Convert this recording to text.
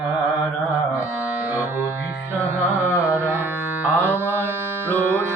রব দিশাহারা আমায়।